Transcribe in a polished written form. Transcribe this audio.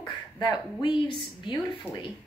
That weaves beautifully.